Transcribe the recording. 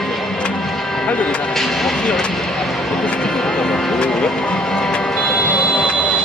팔도 괜찮아요. 확실히.